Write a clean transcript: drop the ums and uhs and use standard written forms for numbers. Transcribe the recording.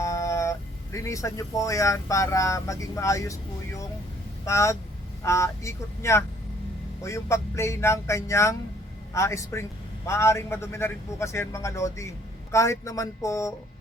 Linisan nyo po yan para maging maayos po yung pag ikot niya o yung pag-play ng kanyang spring. Maaaring madumi na rin po kasi yan, mga lodi. Kahit naman po.